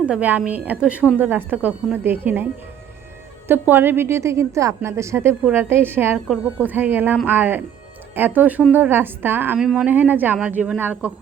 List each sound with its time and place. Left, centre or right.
0.0 s a woman's voice: centre
3.5 s a woman's voice: right
6.1 s a woman's voice: centre
6.6 s a woman's voice: right
9.6 s speech: centre
9.8 s a woman's voice: right